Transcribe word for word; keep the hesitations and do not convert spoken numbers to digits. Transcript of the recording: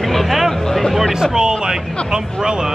He would have the Marty Scurll like umbrella.